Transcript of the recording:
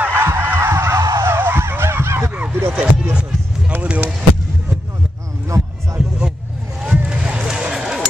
Video first, video first. I'm video. No, side video.